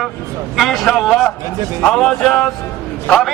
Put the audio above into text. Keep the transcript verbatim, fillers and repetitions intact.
İnşallah alacağız. Tabii.